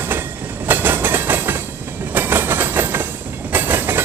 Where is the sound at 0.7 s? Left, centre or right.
Right.